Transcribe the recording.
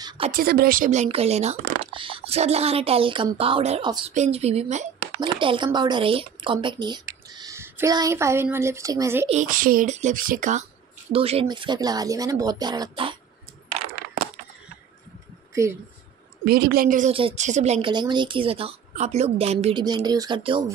अच्छे से ब्रश से ब्लेंड कर लेना। उसके बाद लगाना talcum powder of sponge भी मैं, मतलब टेलकम पाउडर है ये, कॉम्पैक्ट नहीं है। फिर लगाएंगे 5 in 1 lipstick में से एक शेड लिपस्टिक का, 2 शेड मिक्स करके लगा लिया मैंने, बहुत प्यारा लगता है। फिर ब्यूटी ब्लेंडर से अच्छे से ब्लेंड कर लेंगे। मुझे एक चीज़ बताओ, आप लोग dam beauty blender use करते हो?